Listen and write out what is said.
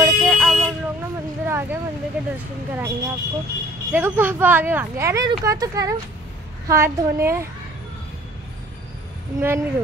के अब हम लोग ना मंदिर आ गए, मंदिर के दर्शन कराएंगे आपको। देखो पापा आगे आ गए। अरे रुका तो करो, हाथ धोने हैं, मैं नहीं।